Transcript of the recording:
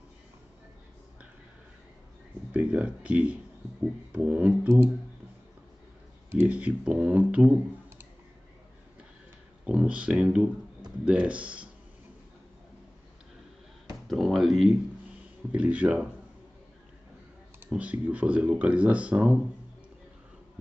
Vou pegar aqui o ponto e este ponto como sendo 10. Então ali ele já conseguiu fazer a localização.